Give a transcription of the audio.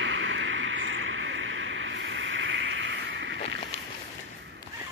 (no speech)